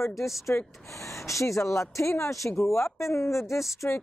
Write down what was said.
District. She's a Latina. She grew up in the district.